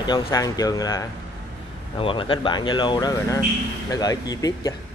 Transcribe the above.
Cho sang trường là hoặc là kết bạn Zalo đó rồi nó gửi chi tiết cho.